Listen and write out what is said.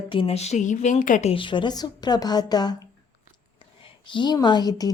ಇವತ್ತಿನ ಶ್ರೀ ವೆಂಕಟೇಶ್ವರ ಸುಪ್ರಭಾತ. ಈ ಮಾಹಿತಿ.